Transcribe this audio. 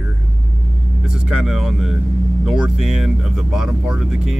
This is kind of on the north end of the bottom part of the canyon.